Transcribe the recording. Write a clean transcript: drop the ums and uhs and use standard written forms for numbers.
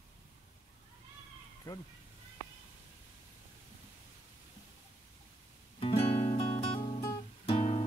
Good.